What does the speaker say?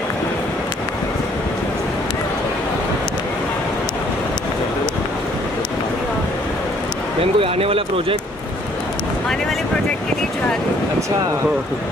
Ma'am कोई आने वाला प्रोजेक्ट? आने वाले प्रोजेक्ट के लिए जा रही हूँ। अच्छा।